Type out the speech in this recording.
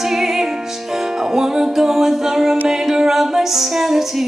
Tears. I wanna go with the remainder of my sanity.